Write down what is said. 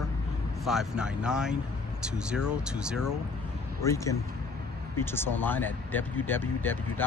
599-2020, or you can reach us online at www.